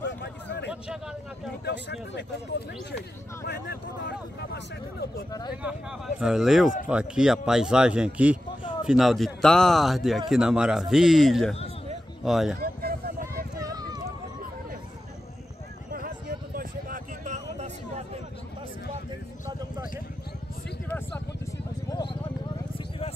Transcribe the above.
Mais diferente. Não deu certo também, cantou do mesmo jeito. Mas não é toda hora que o cabo acerta não, pô. Valeu, aqui a paisagem aqui, final de tarde, aqui na Maravilha. Olha. Mas adianta nós chegar aqui, tá se batendo com cada um da gente. Se tivesse acontecido os morros, se tivesse.